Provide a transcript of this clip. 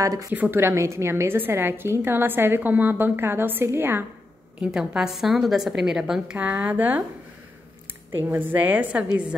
Que futuramente minha mesa será aqui, então ela serve como uma bancada auxiliar. Então, passando dessa primeira bancada, temos essa visão.